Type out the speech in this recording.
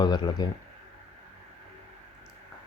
Hozirlarda.